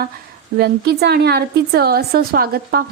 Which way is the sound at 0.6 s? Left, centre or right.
Right.